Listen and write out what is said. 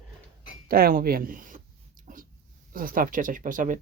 Tak jak mówiłem, zostawcie coś po sobie.